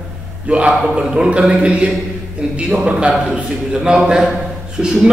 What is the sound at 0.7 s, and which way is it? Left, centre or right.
A man's voice, centre.